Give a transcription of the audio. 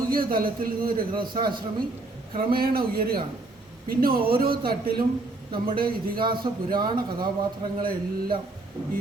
ലൗകിക തലത്തിൽ നിന്നൊരു ഗൃഹസ്ഥാശ്രമി ക്രമേണ ഉയരുകയാണ്. പിന്നെ ഓരോ തട്ടിലും നമ്മുടെ ഇതിഹാസ പുരാണ കഥാപാത്രങ്ങളെല്ലാം ഈ